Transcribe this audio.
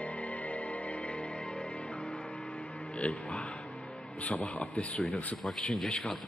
Eyvah! Bu sabah abdest suyunu ısıtmak için geç kaldım.